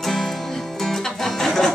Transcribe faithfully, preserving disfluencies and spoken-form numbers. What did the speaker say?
(no speech)